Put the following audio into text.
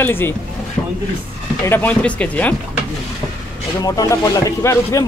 ଚାଲିଛି। 35। ଏଇଟା 35 କେଜି। ହଁ, ଏବେ ମଟନଟା ପଡ଼ିଲା, ଦେଖିପାରୁଥିବେ।